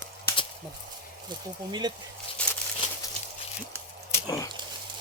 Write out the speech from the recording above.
Nagpupumilit.